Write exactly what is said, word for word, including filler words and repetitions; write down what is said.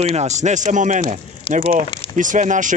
Nas, ne samo mene, nego i sve naše.